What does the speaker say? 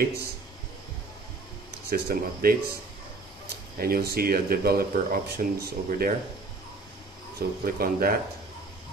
System updates, and you'll see a developer options over there. So click on that.